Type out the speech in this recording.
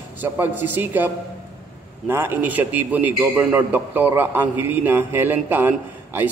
Sa pagsisikap na inisyatibo ni Governor Dr. Angelina Helen Tan ay